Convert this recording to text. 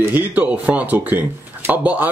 Viejito or Fronto King? I